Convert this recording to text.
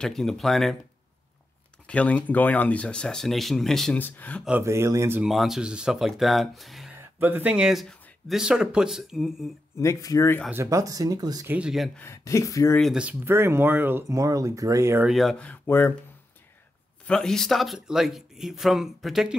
Protecting the planet, killing, going on these assassination missions of aliens and monsters and stuff like that. But the thing is, this sort of puts Nick Fury, I was about to say Nicolas Cage again, Nick Fury in this very morally gray area where he stops, like, from protecting